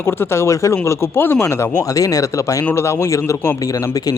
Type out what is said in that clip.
கொடுத்த தகவல்கள் உங்களுக்கு போதுமானதாகவும் அதே நேரத்தில் பயனுள்ளதாகவும் இருந்திருக்கும் அப்படிங்கிற நம்பிக்கை.